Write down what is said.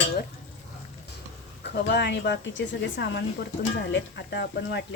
खवा आणि बाकीचे सगळे सामान परतून झालेत. आता आपण वाटले.